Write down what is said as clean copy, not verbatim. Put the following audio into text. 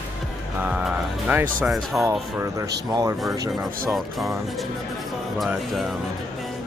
Nice size hall for their smaller version of SaltCon, but.